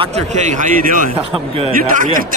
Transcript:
Dr. King, how you doing? I'm good. You're Dr.